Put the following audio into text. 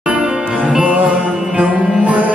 You are nowhere.